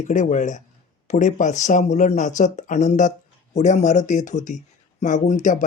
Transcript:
वळल्या. पुढे पाच-सहा मुलं नाचत, आनंदात उड्या मारत येत होती. मागून त्या.